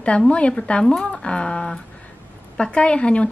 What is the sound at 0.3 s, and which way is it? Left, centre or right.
Speech, left.